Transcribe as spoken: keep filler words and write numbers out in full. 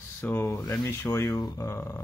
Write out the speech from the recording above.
So let me show you. Uh,